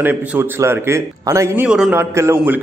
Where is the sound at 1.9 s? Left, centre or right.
Right.